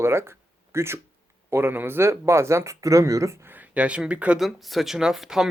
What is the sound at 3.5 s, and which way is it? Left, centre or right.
Speech, right.